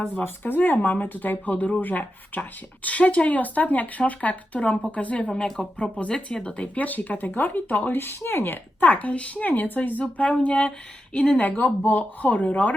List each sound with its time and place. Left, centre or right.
0.2 s speech: left
8.8 s speech: left